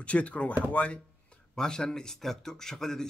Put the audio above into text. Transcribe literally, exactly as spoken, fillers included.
Ujeedkuna waxa waaye baashaan inay istaagto shaqadeedu.